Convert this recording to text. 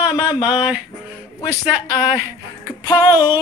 My, my. Wish that I could pull.